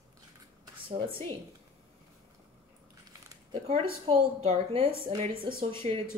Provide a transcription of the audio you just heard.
So let's see. The card is called Darkness, and it is associated to